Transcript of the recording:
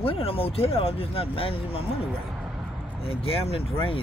Went in a motel, I'm just not managing my money right. And gambling drains.